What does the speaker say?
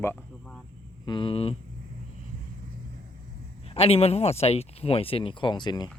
บ่ ประมาณ อันนี้มันฮอดใส่ห้วยเส้นนี้คลองเส้นนี้